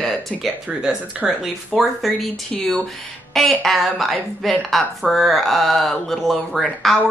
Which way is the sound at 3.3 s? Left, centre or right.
Centre.